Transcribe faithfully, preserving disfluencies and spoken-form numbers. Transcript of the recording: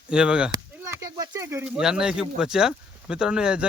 हे बघा. एक एक बच्चे आहे घरी. यांना एक एक बच्चा. मित्रांनो, या.